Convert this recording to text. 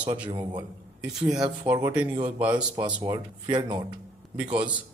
Password removal. If you have forgotten your BIOS password, fear not, because